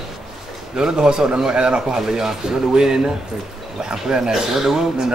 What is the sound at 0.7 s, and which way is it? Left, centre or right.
A man's voice, centre.